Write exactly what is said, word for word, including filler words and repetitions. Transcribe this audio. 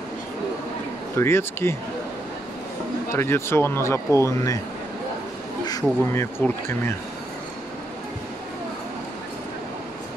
Турецкий, традиционно заполненный шубами, куртками.